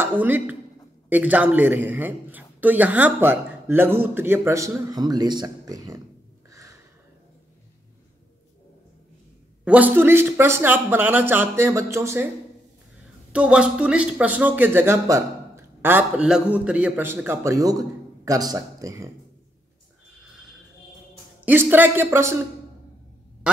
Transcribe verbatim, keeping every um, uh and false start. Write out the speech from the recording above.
Unit exam ले रहे हैं तो यहाँ पर लघु उत्तरीय प्रश्न हम ले सकते हैं। वस्तुनिष्ठ प्रश्न आप बनाना चाहते हैं बच्चों से, तो वस्तुनिष्ठ प्रश्नों के जगह पर आप लघु उत्तरीय प्रश्न का प्रयोग कर सकते हैं। इस तरह के प्रश्न।